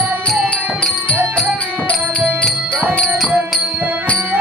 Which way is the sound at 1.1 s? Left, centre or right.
Right.